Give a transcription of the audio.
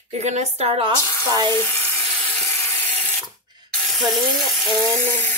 You're going to start off by putting in